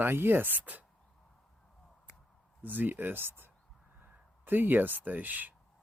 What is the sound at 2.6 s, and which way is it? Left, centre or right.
Speech, right.